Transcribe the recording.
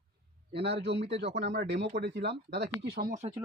এনার জমিতে যখন আমরা ডেমো করেছিলাম, দাদা কী কী সমস্যা ছিল?